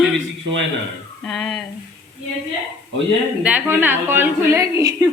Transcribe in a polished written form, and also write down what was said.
বেশি সময় না। হ্যাঁ। ওই যে দেখো না কল খুলে কি।